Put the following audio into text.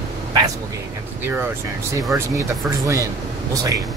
Basketball game comes Leroy Turn. See if Virgin can get the first win. We'll see.